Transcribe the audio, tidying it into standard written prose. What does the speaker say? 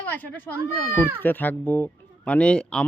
ফুর্তিতে থাকবো। মানে।